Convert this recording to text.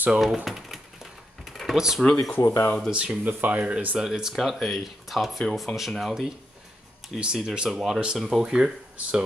So what's really cool about this humidifier is that it's got a top fill functionality. You see there's a water symbol here. So